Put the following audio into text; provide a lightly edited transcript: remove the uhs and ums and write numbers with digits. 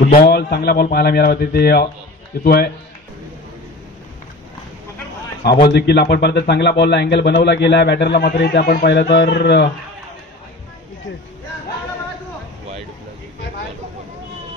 Ball, चांगला ball पाहायला मिळाला तिथे येतोय. हा बॉल देखील आपण पाहिलं तर चांगला बॉलला अँगल बनवला गेला. बॅटरला मात्र इथे आपण पाहिलं तर.